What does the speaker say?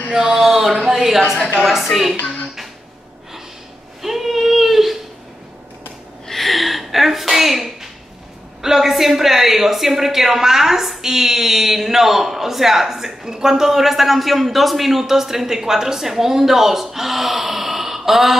No, no me digas que acaba así. En fin, lo que siempre digo, siempre quiero más y no, o sea, ¿cuánto dura esta canción? 2 minutos 34 segundos.